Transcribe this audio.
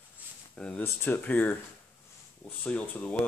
And then this tip here will seal to the weld.